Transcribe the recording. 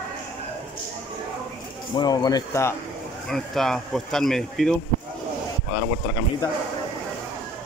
Bueno, con esta postal me despido. Voy a dar vuelta a la camarita.